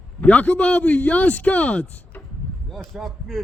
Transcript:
Yakup abi yaş kaç? Yaş 60.